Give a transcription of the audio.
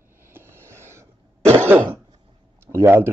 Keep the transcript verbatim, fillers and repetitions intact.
Gli altri.